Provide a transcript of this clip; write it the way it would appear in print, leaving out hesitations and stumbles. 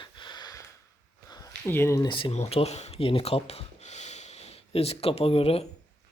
Yeni nesil motor, yeni kap. Eski kapa göre.